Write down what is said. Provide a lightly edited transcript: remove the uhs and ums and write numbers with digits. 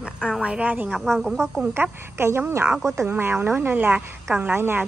Ngoài ra thì Ngọc Ngân cũng có cung cấp cây giống nhỏ của từng màu nữa, nên là cần loại nào.